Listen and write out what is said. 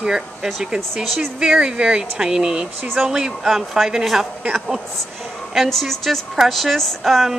Here, as you can see, she's very, very tiny. She's only 5.5 pounds, and she's just precious.